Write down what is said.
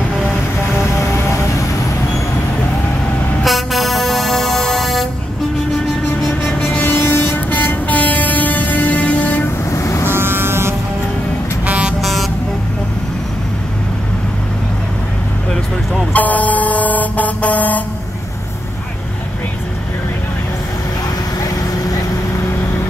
They just finished almost.